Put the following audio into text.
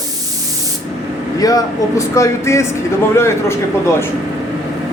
Я опускаю тиск і додаю трошки подачу.